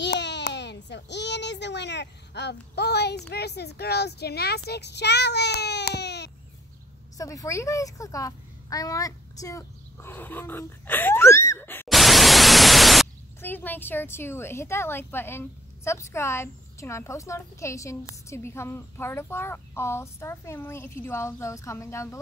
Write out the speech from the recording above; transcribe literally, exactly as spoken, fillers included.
Ian. So Ian is the winner of Boys versus Girls Gymnastics Challenge. So before you guys click off, I want to please make sure to hit that like button, subscribe, turn on post notifications to become part of our all-star family. If you do all of those, comment down below.